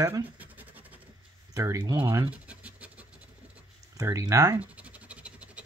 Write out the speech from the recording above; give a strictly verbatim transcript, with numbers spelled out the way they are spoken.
Seven, thirty-one, thirty-nine.